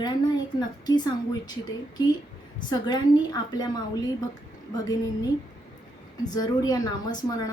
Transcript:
सगळ्यांना एक नक्की सांगू इच्छिते की सगळ्यांनी आपल्या माऊली भगिनींनी जरूर या नामस्मरणा.